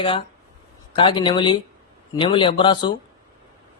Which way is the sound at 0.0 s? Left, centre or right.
Centre.